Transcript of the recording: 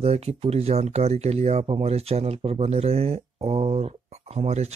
की पूरी जानकारी के लिए आप हमारे चैनल पर बने रहें और हमारे।